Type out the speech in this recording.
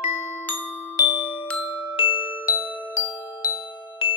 (no speech)